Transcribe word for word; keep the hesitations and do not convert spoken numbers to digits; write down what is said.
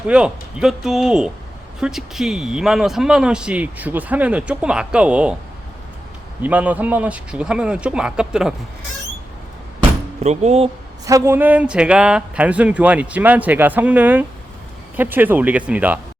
고요. 이것도 솔직히 이만 원, 삼만 원씩 주고 사면은 조금 아까워. 이만 원, 삼만 원씩 주고 사면은 조금 아깝더라고. 그리고 사고는 제가 단순 교환 있지만 제가 성능 캡처해서 올리겠습니다.